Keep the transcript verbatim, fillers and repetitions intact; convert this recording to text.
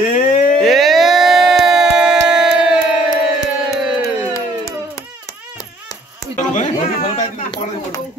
ए।